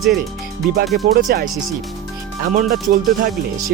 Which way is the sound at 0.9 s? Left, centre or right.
Right.